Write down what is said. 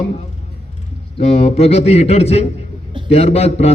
પ્રગતિ હેઠળ છે. ત્યારબાદ.